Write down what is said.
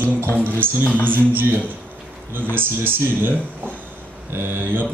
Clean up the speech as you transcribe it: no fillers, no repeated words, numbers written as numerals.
Kongresi'nin 100. Yılı vesilesiyle.